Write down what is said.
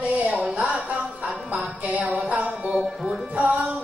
แล้วละทั้งขันหมากแก้วทั้งบกขุนทอง